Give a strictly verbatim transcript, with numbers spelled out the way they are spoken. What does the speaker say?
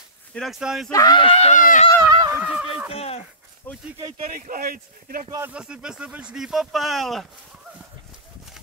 Jinak se vám něco zlýho stane. Utíkejte! Utíkejte rychlejc, jinak vás zasype sopečný popel!